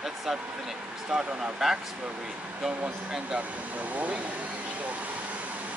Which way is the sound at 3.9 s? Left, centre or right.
Right.